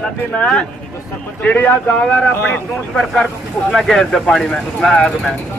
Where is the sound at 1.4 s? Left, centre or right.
Centre.